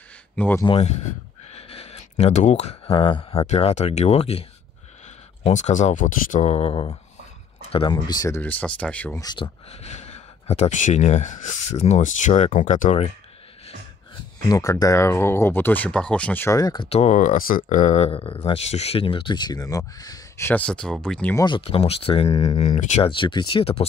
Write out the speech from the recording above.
Ну вот мой друг, оператор Георгий, он сказал вот, что когда мы беседовали с Астафьевым, что от общения с человеком, который, ну, когда робот очень похож на человека, то, значит, ощущение мертвечины. Но сейчас этого быть не может, потому что в чат GPT это после